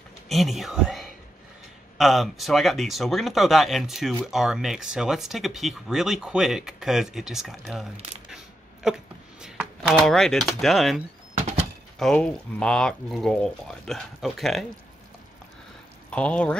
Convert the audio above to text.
Anyway. So I got these. So we're going to throw that into our mix. So let's take a peek really quick because it just got done. Okay. All right, it's done. Oh my God. Okay. All right.